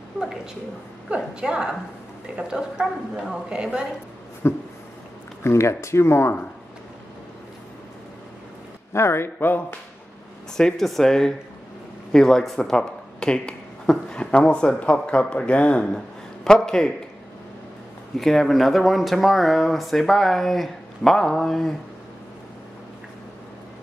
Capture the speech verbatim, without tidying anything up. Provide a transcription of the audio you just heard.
Look at you. Good job. Pick up those crumbs though, okay, buddy? And you got two more. All right, well, safe to say he likes the pup cake. I almost said pup cup again. Pup cake. You can have another one tomorrow. Say bye. Bye.